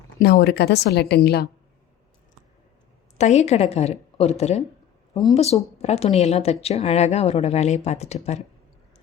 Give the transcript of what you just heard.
நான் ஒரு கதை சொல்லட்டுங்களா? தையக்கடைக்காரர் ஒருத்தர் ரொம்ப சூப்பராக துணியெல்லாம் தைச்சு அழகாக அவரோட வேலையை பார்த்துட்டு இருப்பார்.